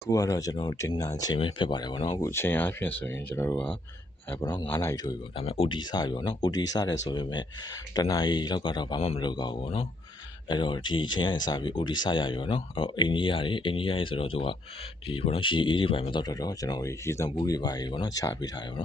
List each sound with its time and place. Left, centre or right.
0.1 s speech: centre
5.4 s speech: left